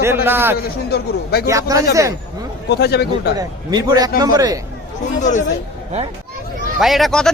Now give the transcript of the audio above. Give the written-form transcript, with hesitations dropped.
1.5 লাখ। সুন্দর গরু ভাই। গরুটা কি আপনারা কোথায় যাবে? নিছেন? কোথায় যাবে গরুটা? মিরপুর 1 নম্বরে। সুন্দর হয়েছে। ভাই, এটা কত?